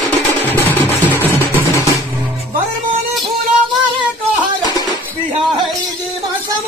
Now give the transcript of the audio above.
ବରମଣି ଫୁଲ ମାରେ କହାର ବିହା ହେଇ ଯିମା।